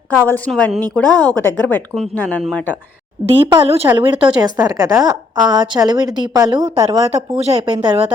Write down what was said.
కావాల్సినవన్నీ కూడా ఒక దగ్గర పెట్టుకుంటున్నాను అనమాట. దీపాలు చలివిడితో చేస్తారు కదా, ఆ చలివిడి దీపాలు తర్వాత పూజ అయిపోయిన తర్వాత.